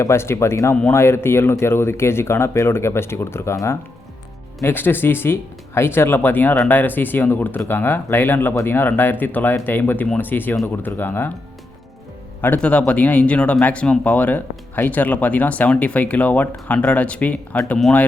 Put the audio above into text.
Capacity பார்த்தீங்கன்னா 3760 கேஜிக்கான payload capacity கொடுத்துருக்காங்க. Next CC, ஐச்சரில் பார்த்தீங்கன்னா 2000 சிசி வந்து கொடுத்துருக்காங்க. லைலாண்டில் பார்த்தீங்கன்னா 2953 சிசி வந்து கொடுத்துருக்காங்க. அடுத்ததாக பார்த்தீங்கன்னா இன்ஜினோட மேக்ஸிமம் பவர், ஐச்சரில் பார்த்தீங்கன்னா 75 kilowatt 100 HP at 3000.